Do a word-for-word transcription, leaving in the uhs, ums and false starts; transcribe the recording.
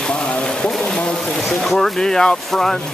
Courtney out front.